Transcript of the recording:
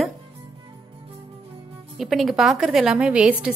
இப்போ நீங்கள் பார்க்குறது எல்லாமே வேஸ்ட்டு.